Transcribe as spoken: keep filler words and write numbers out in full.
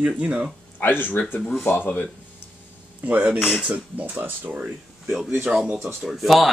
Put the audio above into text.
You, you know. I just ripped the roof off of it. Well, I mean, it's a multi-story building. These are all multi-story buildings. Fine.